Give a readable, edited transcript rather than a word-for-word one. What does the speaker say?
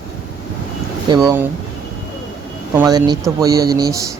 এবং তোমাদের নিত্য প্রয়োজনীয় জিনিস।